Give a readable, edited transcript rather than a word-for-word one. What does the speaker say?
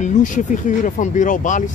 Louche figuren van Bureau Bali.